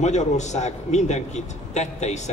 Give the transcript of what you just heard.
Magyarország mindenkit tettei.